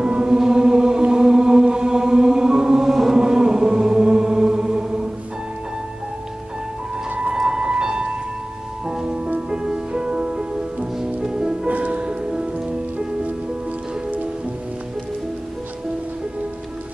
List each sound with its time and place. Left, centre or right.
0.0 s chant: right
7.2 s music: centre
11.6 s music: right